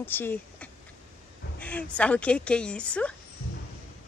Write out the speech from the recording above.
Sabe o que que é isso?